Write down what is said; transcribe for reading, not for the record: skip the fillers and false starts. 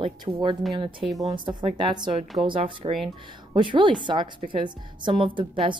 Like towards me on the table and stuff like that, so it goes off screen, which really sucks because some of the best